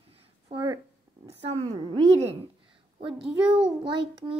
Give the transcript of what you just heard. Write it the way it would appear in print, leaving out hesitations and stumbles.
For some reading. Would you like me